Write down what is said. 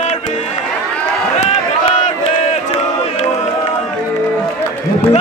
Happy birthday to you.